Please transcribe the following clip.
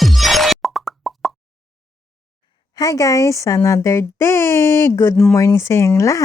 Hi guys! Another day! Good morning sa inyong lahat.